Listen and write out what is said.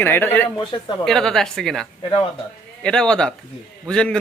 না, এটা দাঁতে আসছে কিনা? এটাও অদাঁত। এটাও অদাঁত, বুঝেন।